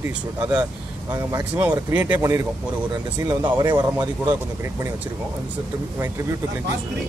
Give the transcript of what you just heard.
Eastwood. அதை நாங்கள் maximum அவரை கிரியேட்டே பண்ணியிருக்கோம். ஒரு ரெண்டு சீனில் வந்து அவரே வர்ற மாதிரி கூட கொஞ்சம் கிரியேட் பண்ணி வச்சிருக்கோம். My tribute to Clint Eastwood.